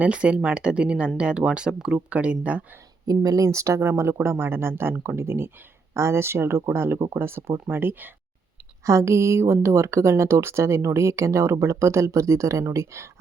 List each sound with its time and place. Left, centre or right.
0.0 s speech: right
2.0 s speech: right
3.4 s speech: right
5.9 s speech: right
7.8 s speech: right
8.9 s speech: right
12.7 s speech: right